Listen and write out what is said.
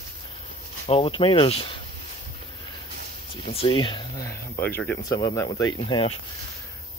All the tomatoes. As you can see, bugs are getting some of them. That one's 8.5.